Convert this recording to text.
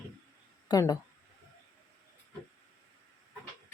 കണ്ടോ?